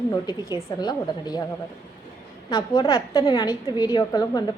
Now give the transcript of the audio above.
நோட்டிஃபிகேஷனில் உடனடியாக வரும். நான் போடுற அத்தனை அனைத்து வீடியோக்களும் வந்து.